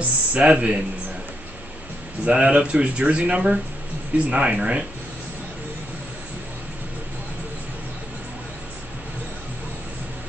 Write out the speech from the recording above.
7. Does that add up to his jersey number? He's 9, right?